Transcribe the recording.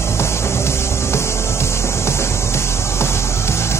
(no speech)